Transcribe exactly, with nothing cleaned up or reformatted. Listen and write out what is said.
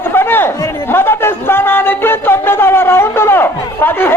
మొదటి స్థానానికి తొమ్మిదవ రౌండ్ లో పదిహేను.